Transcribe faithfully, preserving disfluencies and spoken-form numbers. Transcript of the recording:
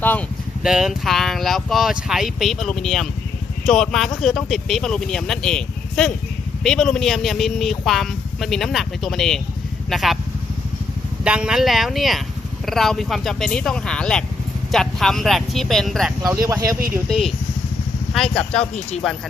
ต้องเดินทางแล้วก็ใช้ปี๊บอลูมิเนียม โจทย์มาก็คือต้องติดปี๊บอลูมิเนียมนั่นเอง ซึ่งปี๊บอลูมิเนียมเนี่ยมันมีความมันมีน้ำหนักในตัวมันเองนะครับ ดังนั้นแล้วเนี่ยเรามีความจำเป็นที่ต้องหา rack จัดทำ rack ที่เป็น rack เราเรียกว่า heavy duty ให้กับเจ้า พี จี วัน คัน